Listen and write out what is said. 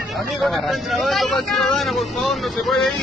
Amigos, no están grabando más ciudadano, por favor, no se puede ir.